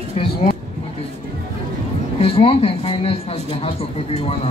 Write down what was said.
His warmth and kindness touched the hearts of everyone.